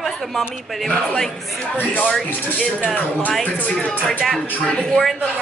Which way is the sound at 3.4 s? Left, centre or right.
Centre.